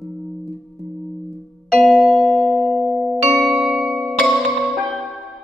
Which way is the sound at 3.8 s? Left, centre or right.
Centre.